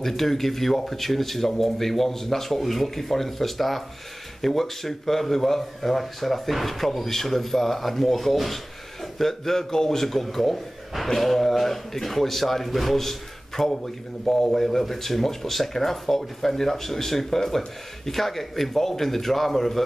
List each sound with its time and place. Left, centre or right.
0.0 s speech: centre
14.2 s a man's voice: centre
14.6 s speech: centre